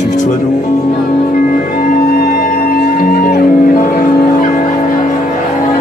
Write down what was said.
Členů.